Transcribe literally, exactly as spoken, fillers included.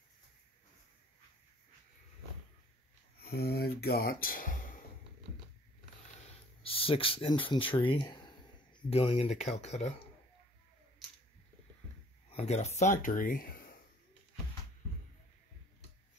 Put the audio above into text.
I've got six infantry going into Calcutta. I've got a factory.